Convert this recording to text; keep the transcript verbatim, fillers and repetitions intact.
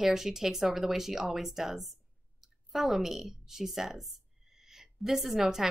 Hair, she takes over the way she always does. Follow me, she says. This is no time.